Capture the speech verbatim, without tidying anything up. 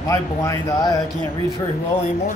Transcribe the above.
My blind eye, I can't read very well anymore.